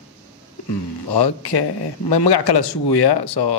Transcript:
Okay, magac kala sugayaa, so.